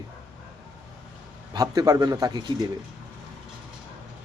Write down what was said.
ভাবতে পারবে না তাকে কি দেবে।